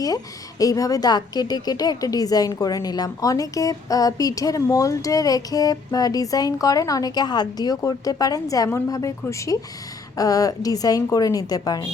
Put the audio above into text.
এইভাবে দাগ কেটে কেটে একটা ডিজাইন করে নিলাম। অনেকে পিঠের মোল্ডে রেখে ডিজাইন করেন, অনেকে হাত দিয়েও করতে পারেন, যেমনভাবে খুশি ডিজাইন করে নিতে পারেন।